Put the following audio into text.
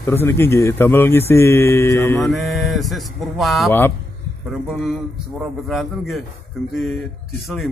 Terus niki nggih damel ngisi Zamane sik sepur wap. Wap. Bareng pun sepur mboten wonten nggih genti diesel.